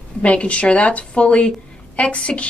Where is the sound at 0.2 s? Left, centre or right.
Left.